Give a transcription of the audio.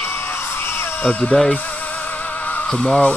of the day. Tomorrow